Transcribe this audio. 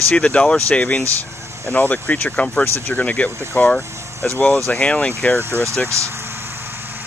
See the dollar savings and all the creature comforts that you're going to get with the car, as well as the handling characteristics.